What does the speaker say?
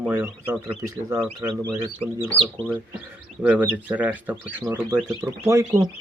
Думаю, завтра, післязавтра, думаю, вже з понеділка, коли виведеться решта, почну робити пропойку.